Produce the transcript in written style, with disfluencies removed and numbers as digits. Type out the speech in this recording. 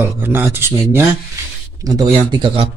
Karena adjustmentnya untuk yang 3